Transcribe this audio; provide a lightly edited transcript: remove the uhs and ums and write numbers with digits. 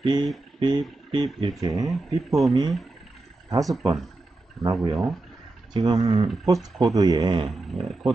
삐, 삐, 삐 이렇게 비프음이 5번 나고요. 지금 postcode에 코드.